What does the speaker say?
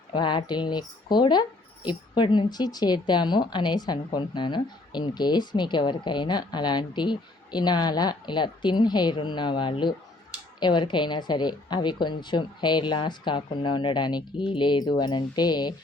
వాటిల్ని కూడా ఇప్పటి నుంచి చేద్దాము అనేసి అనుకుంటున్నాను. ఇన్ కేస్ మీకు ఎవరికైనా అలాంటి నాలా ఇలా థిన్ హెయిర్ ఉన్న వాళ్ళు ఎవరికైనా సరే అవి కొంచెం హెయిర్ లాస్ కాకుండా ఉండడానికి, లేదు అని అంటే.